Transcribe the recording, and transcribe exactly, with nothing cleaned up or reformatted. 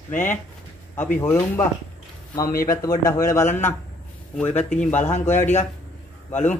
මේ අපි හොයමු බං. මම මේ පැත්ත පොඩ්ඩක් හොයලා බලන්නම්. උඹ ඔය පැත්ත ගිහින් බලහන්කෝ ඔයා ටිකක්. බලමු.